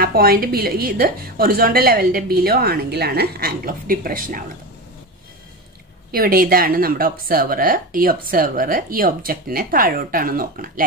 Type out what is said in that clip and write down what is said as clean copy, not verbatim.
ആ point below, ഇത് horizontal ലെവലിന്റെ below ആണെങ്കിലാണ് angle of depression ആവുന്നത്. ഇവിടെ ഇതാണ് നമ്മുടെ ഒബ്സർവർ. ഈ ഒബ്സർവർ ഈ ഒബ്ജക്റ്റിനെ താഴോട്ടാണ് നോക്കണം.